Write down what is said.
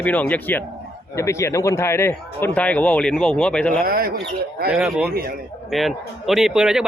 พี่น้องอย่าเครียด อย่าไปเครียดน้ำคนไทยเด้ คนไทยก็เว้าเล่นเว้าหัวไปซะละ นะครับผม แม่นตัวนี้เปิดไว้จัก